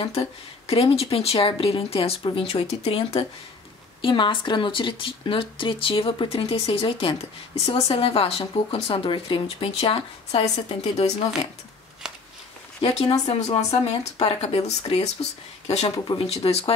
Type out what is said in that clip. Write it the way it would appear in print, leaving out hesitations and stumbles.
Creme de pentear brilho intenso por R$ 28,30 e máscara nutritiva por R$ 36,80. E se você levar shampoo, condicionador e creme de pentear, sai R$ 72,90. E aqui nós temos o lançamento para cabelos crespos, que é o shampoo por R$ 22,40,